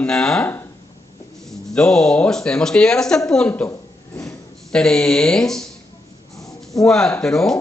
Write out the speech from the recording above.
1, 2, tenemos que llegar hasta el punto. 3, 4.